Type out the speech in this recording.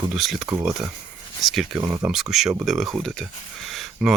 Буду слідкувати, скільки воно там з куща буде виходити. Ну,